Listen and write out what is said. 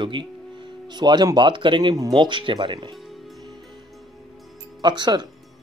होगी। सो आज हम बात करेंगे मोक्ष के बारे में। अक्सर